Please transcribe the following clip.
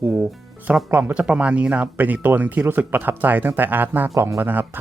สำหรับกล่องก็จะประมาณนี้นะครับ เป็นอีกตัวหนึ่งที่รู้สึกประทับใจตั้งแต่ art หน้ากล่องแล้วนะครับ